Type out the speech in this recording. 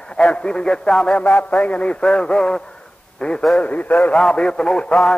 And Stephen gets down there in that thing and he says, howbeit the Most High.